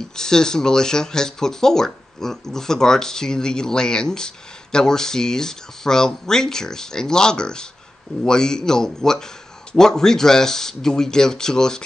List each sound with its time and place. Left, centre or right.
0.1 s speech: centre